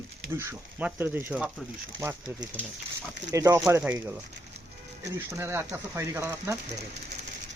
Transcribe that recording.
200। মাত্র 200। মাত্র 200। মাত্র 200 না। এটা অফারে থাকে গেল। এই স্টোনের একটা আছে খয়েরি কালার আপনার। দেখেন।